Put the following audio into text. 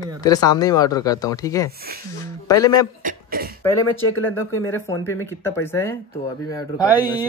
तेरे सामने ही मैं ऑर्डर करता हूँ, ठीक है? पहले मैं चेक लेता हूँ कि मेरे फ़ोन पे में कितना पैसा है, तो अभी मैं ऑर्डर भाई।